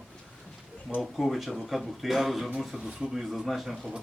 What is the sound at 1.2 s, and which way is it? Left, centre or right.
Speech, centre.